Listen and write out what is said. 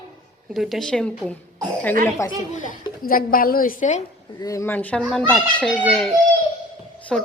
দুইটা শ্যাম্পু, এগুলো পাইছি। যাক, ভালো হয়েছে, মান সম্মান বাঁচছে যে ছোট।